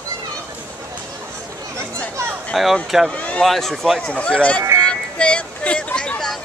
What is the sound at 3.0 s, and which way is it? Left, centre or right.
Speech, left.